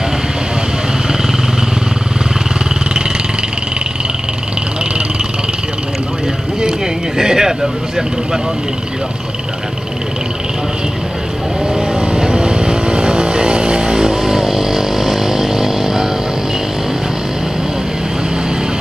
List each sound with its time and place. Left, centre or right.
7.2 s speech: centre
11.7 s vehicle: right; by 16.1 s centre